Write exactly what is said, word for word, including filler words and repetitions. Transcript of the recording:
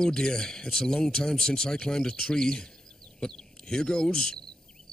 Oh dear, it's a long time since I climbed a tree. But here goes.